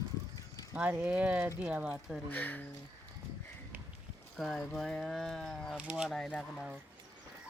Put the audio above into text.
अरे देवा तरी काय बाया बोलायला लागला हो.